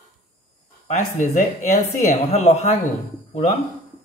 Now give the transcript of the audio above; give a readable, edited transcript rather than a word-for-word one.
পাইছিলোঁ যে LCM অৰ্থাৎ লসাগু পূৰণ।